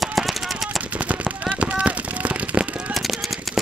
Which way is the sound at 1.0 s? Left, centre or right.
Right.